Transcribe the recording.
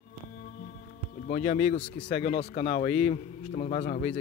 Muito bom dia, amigos que seguem o nosso canal aí. Estamos mais uma vez